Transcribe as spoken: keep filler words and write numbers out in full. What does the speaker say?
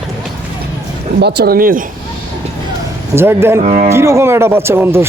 বাচ্চাটা নিয়ে যাও। যাক, দেখেন কীরকম একটা বাচ্চা বন্ধু।